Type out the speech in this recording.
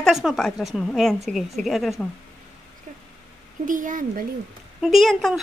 Atras mo pa, atras mo. Ayan, sige, sige, atras mo. Hindi yan, baliw. Hindi yan, tanga.